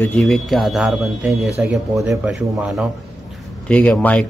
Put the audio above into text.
जो जीवित के आधार बनते हैं, जैसा कि पौधे, पशु, मानव, ठीक है।